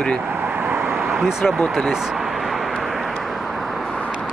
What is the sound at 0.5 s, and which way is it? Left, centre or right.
Vehicle, right.